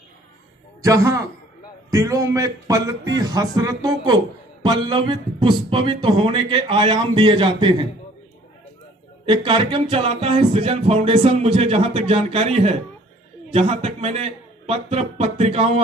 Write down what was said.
जहां दिलों में पलती हसरतों को पल्लवित पुष्पवित होने के आयाम दिए जाते हैं। एक कार्यक्रम चलाता है सृजन फाउंडेशन, मुझे जहां तक जानकारी है, जहां तक मैंने पत्र पत्रिकाओं।